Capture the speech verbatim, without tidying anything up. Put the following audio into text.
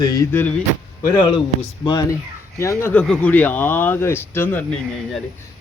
സെയ്തലവി, ഒരാൾ ഉസ്മാന്. ഞങ്ങൾക്കൊക്കെ കൂടി ആകെ ഇഷ്ടം എന്ന് പറഞ്ഞു കഴിഞ്ഞ് കഴിഞ്ഞാൽ.